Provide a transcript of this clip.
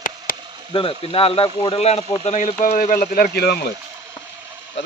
ഇതാണ്. പിന്നെ ആളുടെ കൂടെയുള്ള അണപ്പോത്താണെങ്കിൽ ഇപ്പൊ വെള്ളത്തിലിറക്കിയില്ല നമ്മള്.